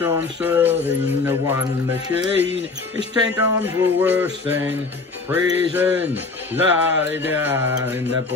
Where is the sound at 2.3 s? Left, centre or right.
Left.